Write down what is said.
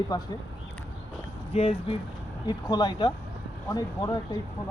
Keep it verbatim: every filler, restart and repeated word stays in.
পাশে জেএসবির ইট খোলা, এটা অনেক বড় একটা ইট খোলা।